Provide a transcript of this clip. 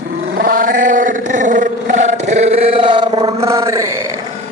मानेवरती घुटना ठेवलेला मुन्नाने.